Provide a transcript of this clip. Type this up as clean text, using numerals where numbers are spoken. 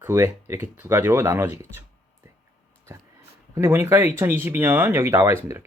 그 외 이렇게 두 가지로 나눠지겠죠. 네. 자, 근데 보니까요, 2022년 여기 나와 있습니다. 이렇게.